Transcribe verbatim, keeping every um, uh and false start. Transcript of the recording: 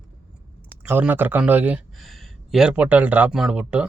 ಅವ್ರನ್ನ ಕರ್ಕೊಂಡೋಗಿ ಏರ್ಪೋರ್ಟಲ್ಲಿ ಡ್ರಾಪ್ ಮಾಡಿಬಿಟ್ಟು.